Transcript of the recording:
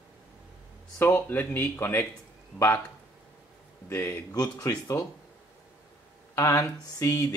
So let me connect back the good crystal and see the